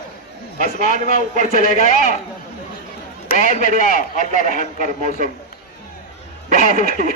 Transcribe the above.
आसमान में ऊपर चले गया। बहुत बढ़िया, अल्लाह रहम कर मौसम, बहुत बढ़िया।